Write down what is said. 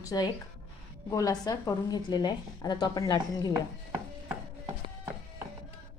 एक गोल असं करून घेतलेलं आहे. आता तो आपण लाटून घेऊया.